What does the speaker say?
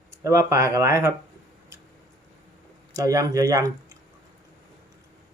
แต่ว่าปลาก็หลายครับ ได้ยังเสียยัง